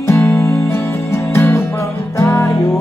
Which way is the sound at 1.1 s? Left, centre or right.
Left.